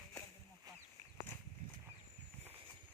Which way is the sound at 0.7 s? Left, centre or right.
Right.